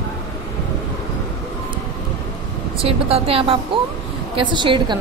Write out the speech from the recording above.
Shade बताते हैं आप आपको कैसे शेड करना।